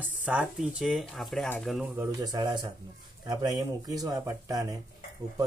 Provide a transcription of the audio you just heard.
7 ઇંચે આપણે આગળનું ગળું છે 7.5નું, તો આપણે અહીંયા મૂકીશું આ પટ્ટાને ઉપર.